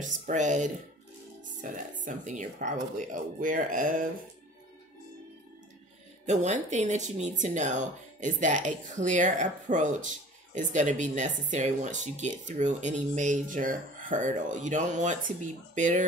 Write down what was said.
Spread. So that's something you're probably aware of. The one thing that you need to know is that a clear approach is going to be necessary once you get through any major hurdle. You don't want to be bitter.